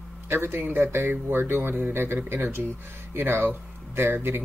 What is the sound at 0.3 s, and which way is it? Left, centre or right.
Speech, right.